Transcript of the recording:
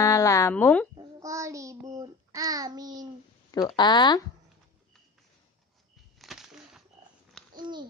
Lamung Qalibun. Amin. Doa. Ini.